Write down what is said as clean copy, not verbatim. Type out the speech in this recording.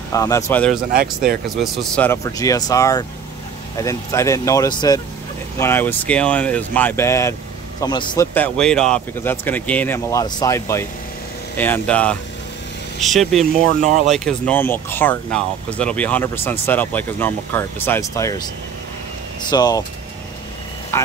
That's why there's an X there, because this was set up for GSR. I didn't notice it when I was scaling. It was my bad. So I'm gonna slip that weight off because that's gonna gain him a lot of side bite. And should be more like his normal cart now, because it'll be 100% set up like his normal cart besides tires. So